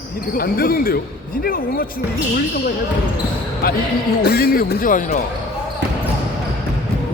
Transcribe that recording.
안 되던데요? 니네가 못 맞추는 거 이거 올리던가 해야지 그러면. 아, 이거 올리는 게 문제가 아니라.